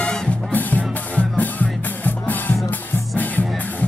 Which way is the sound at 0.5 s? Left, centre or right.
Left.